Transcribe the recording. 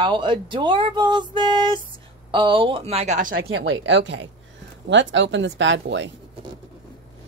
How adorable is this? Oh my gosh, I can't wait. Okay, let's open this bad boy.